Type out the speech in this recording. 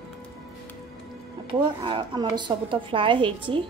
ଆକୁ ଆମର ସବୁ ତ ଫ୍ରାଏ ହେଇଛି।